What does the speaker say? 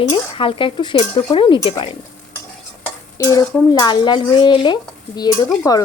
চাইলে হালকা একটু সেদ্ধ করেও নিতে পারেন। এরকম লাল লাল হয়ে এলে দিয়ে দেবো গরম।